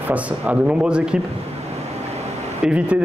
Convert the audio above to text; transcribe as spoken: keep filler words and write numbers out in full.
Face à de nombreuses équipes, éviter.